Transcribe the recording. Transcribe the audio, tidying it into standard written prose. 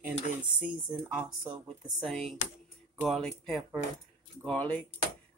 And then season also with the same garlic, pepper, garlic.